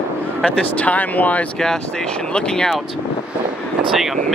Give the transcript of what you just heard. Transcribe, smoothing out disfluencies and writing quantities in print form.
At this Timewise gas station, looking out and seeing a